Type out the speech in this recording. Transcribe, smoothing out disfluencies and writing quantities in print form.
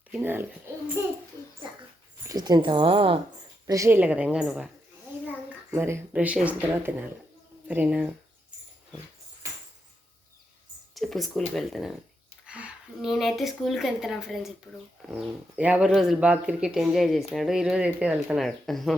తినాలి కదా. తింటావా? బ్రష్ చేయలే కదా ఇంకా నువ్వు? మరి బ్రష్ చేసిన తర్వాత తినాలి, సరేనా? చెప్పు, స్కూల్కి వెళ్తున్నా. నేనైతే స్కూల్కి వెళ్తున్నా ఫ్రెండ్స్ ఇప్పుడు. 50 రోజులు బాగా క్రికెట్ ఎంజాయ్ చేసినాడు, ఈరోజు అయితే వెళ్తున్నాడు.